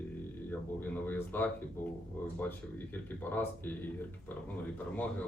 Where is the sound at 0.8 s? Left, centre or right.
Centre.